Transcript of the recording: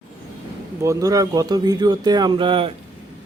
বন্ধুরা, গত ভিডিওতে আমরা